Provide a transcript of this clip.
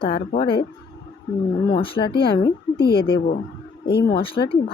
তারপরে মশলাটি আমি দিয়ে দেব। এই মশলাটি।